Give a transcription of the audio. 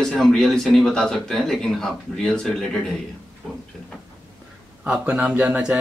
से हम रियल इसे नहीं बता सकते हैं, लेकिन हाँ रियल से रिलेटेड है ये फ़ोन। आपका नाम जानना चाहें।